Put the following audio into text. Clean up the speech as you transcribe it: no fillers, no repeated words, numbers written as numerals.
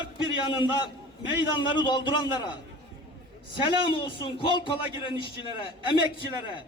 Bir yanında meydanları dolduranlara, selam olsun kol kola giren işçilere, emekçilere.